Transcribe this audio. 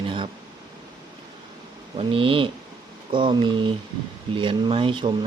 นะครับ วันนี้ ก็มีเหรียญมาให้ชม